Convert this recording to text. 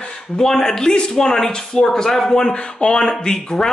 One, at least one on each floor, because I have one on the ground.